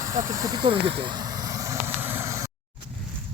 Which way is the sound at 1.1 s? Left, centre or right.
Right.